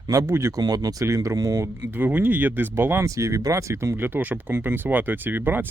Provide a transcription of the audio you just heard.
На будь-якому одноциліндровому двигуні є дисбаланс, є вібрації, тому для того, щоб компенсувати ці вібрації,